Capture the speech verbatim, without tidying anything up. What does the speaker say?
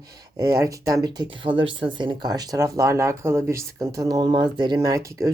E, erkekten bir teklif alırsın, senin karşı tarafla alakalı bir sıkıntın olmaz derim. Erkek.